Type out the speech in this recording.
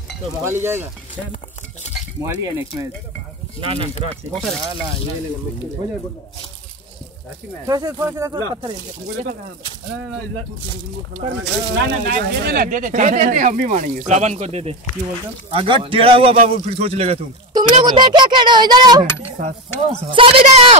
मोहाली जाएगा? मोहाली है next match. ना ना ना ये ले मिट्टी थोड़ा सा पत्थर है। ना ना ना दे दे ना, दे दे दे दे, हम भी मारेंगे। प्लावन को दे दे। की बोलता? अगर टेढ़ा हुआ बाबू फिर सोच लेगा तुम। तुम लोग उधर क्या कर रहे हो? इधर आओ, सब इधर आओ।